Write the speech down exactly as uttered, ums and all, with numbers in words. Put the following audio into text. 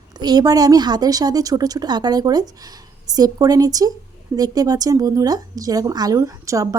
তো এবারে আমি হাতের সাথে ছোট ছোট আকারে করে সেভ করে নিচ্ছি। দেখতে পাচ্ছেন বন্ধুরা, যেরকম আলুর চপ।